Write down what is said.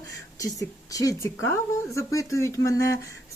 Чи цікаво, запитують мене.